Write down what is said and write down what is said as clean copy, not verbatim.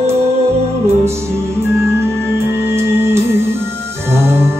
幻。